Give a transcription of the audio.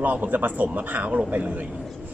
ลองผมจะผสมมะพร้าวลงไปเลย